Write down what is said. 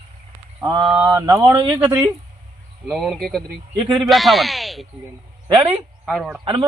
99 31. 99 કે 31. 31 2 58. 1 2. રેડી? સારું. અને.